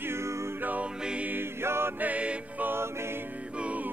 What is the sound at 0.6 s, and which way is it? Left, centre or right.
Music, right.